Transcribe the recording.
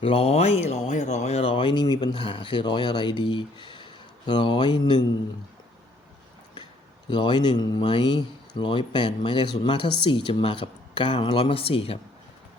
ร้อยร้อยร้อยร้อยนี่มีปัญหาคือร้อยอะไรดี101 101ไหม108ไหมแต่ส่วนมากถ้า4จะมากับ9นะ100มา4ครับ